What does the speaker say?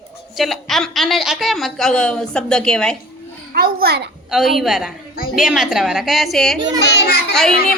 ચલો, આમ આને આ કયા શબ્દ કહેવાય? અવારા. અઈવાળા, બે માત્રાવાળા કયા છે? અઈની.